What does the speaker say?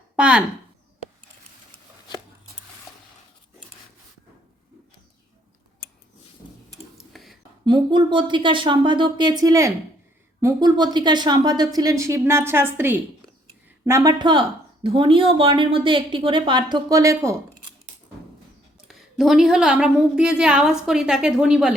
পান। মুকুল পত্রিকার সম্পাদক কে ছিলেন? মুকুল পত্রিকার সম্পাদক ছিলেন শিবনাথ শাস্ত্রী। নাম্বার ঠ, ধ্বনি ও বর্ণের মধ্যে একটি করে পার্থক্য লেখো। ধ্বনি হলো আমরা মুখ দিয়ে যে আওয়াজ করি তাকে ধ্বনি বলে।